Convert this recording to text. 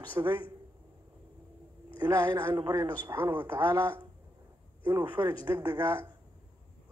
Habsaday. Ilaahayna aynu baryayna subxaanahu watacaala inuu faraj deg dega.